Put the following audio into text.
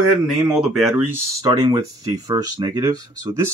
Go ahead and name all the batteries, starting with the first negative. So this